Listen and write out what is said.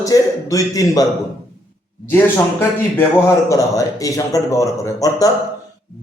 হচ্ছে 2 3 বার গুণ। যে সংখ্যাটি ব্যবহার করা হয় এই সংখ্যাটি ব্যবহার করা হয়, অর্থাৎ।